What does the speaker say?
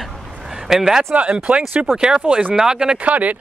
And playing super careful is not going to cut it.